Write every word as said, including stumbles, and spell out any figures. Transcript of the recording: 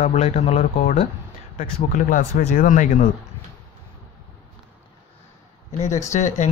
Double eight എന്നുള്ളൊരു code text ബുക്കിൽ classify ചെയ്ത് തന്നേക്കുന്നത്. ഇനി ടെക്സ്റ്റ്.